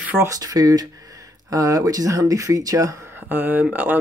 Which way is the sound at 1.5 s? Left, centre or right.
Right.